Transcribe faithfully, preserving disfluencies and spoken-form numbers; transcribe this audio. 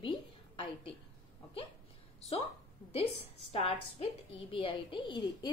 B I T. Okay, so this starts with E B I T.